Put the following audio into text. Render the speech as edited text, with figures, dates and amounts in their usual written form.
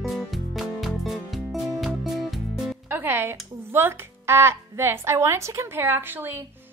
Okay, look at this. I wanted to compare actually.